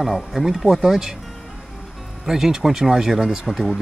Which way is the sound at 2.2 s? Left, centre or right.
Centre.